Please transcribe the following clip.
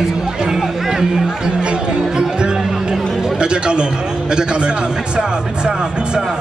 Ẹ jẹ́ ká lọ, ẹ jẹ́ ká lọ, ẹ jọ̀ọ́. Big sound, big sound, big sound.